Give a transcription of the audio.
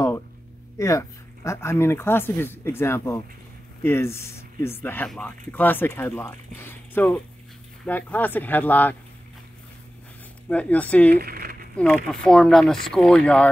If, I mean, a classic example is the headlock, the classic headlock. So that classic headlock that you'll see, you know, performed on the schoolyard.